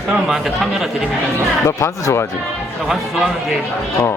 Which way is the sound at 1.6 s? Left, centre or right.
Left.